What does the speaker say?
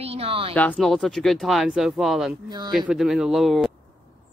That's not such a good time so far then. No. Going to put them in the lower.